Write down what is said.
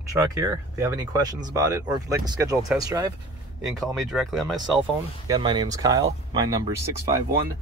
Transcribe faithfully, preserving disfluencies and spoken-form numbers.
Truck here. If you have any questions about it, or if you'd like to schedule a test drive, you can call me directly on my cell phone. Again, my name's Kyle. My number is six five one,